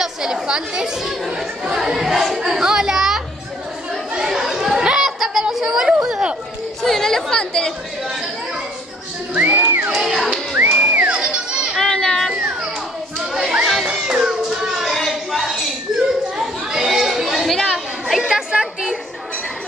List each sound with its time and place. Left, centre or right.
0.0 s speech: centre
1.8 s chatter: centre
6.8 s chatter: centre
7.3 s speech: centre
9.3 s music: right
9.9 s music: centre
10.5 s music: right
11.2 s children playing: centre
11.7 s children playing: centre
13.8 s a sound: centre
16.1 s chatter: centre
17.6 s a sound: centre
18.2 s chatter: centre